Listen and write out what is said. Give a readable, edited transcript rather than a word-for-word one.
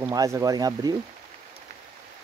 Mais agora em abril.